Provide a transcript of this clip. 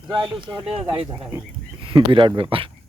জয়লুস হলে গাড়ি ধরা। বিরাট ব্যাপার।